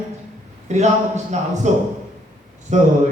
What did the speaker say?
Sri Ramakrishna also. So